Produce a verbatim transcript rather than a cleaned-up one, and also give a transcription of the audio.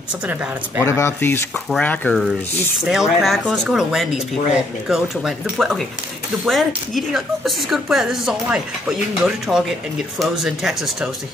Something about it's bad. What about these crackers? These stale crackers. Go to Wendy's, people. Bread. Go to Wendy's. The bread. Okay, the bread. You like, oh, this is good bread. This is all right. But you can go to Target and get frozen Texas toast.